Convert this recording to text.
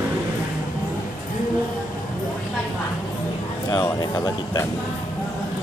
เอาเนี่ยครับรถอีแตน